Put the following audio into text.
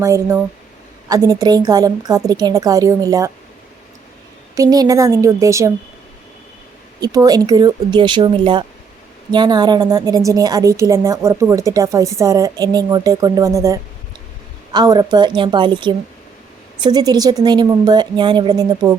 അതിനിത്രയും കാലം കാത്തിരിക്കേണ്ട കാര്യവുമില്ല. പിന്നെ എന്നതാ നിന്റെ ഉദ്ദേശം? ഇപ്പോൾ എനിക്കൊരു ഉദ്ദേശവുമില്ല. ഞാൻ ആരാണെന്ന് നിരഞ്ജനെ അറിയിക്കില്ലെന്ന് ഉറപ്പ് കൊടുത്തിട്ടാ ഫൈസി സാറ് എന്നെ ഇങ്ങോട്ട് കൊണ്ടുവന്നത്. ആ ഉറപ്പ് ഞാൻ പാലിക്കും. സുധി തിരിച്ചെത്തുന്നതിന് മുമ്പ് ഞാൻ ഇവിടെ നിന്ന് പോകും.